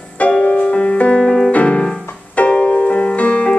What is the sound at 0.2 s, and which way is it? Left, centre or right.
Music, left.